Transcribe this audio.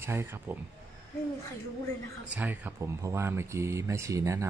ใช่ครับผม ไม่มีใครรู้เลยนะครับ ใช่ครับผมเพราะว่าเมื่อกี้แม่ชีแนะนำ